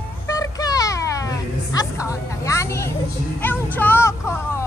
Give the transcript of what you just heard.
Perché? Ascolta, Ani, è un gioco.